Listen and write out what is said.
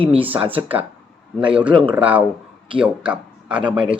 มีสารสกัดในเรื่องราวเกี่ยวกับอนามัยใน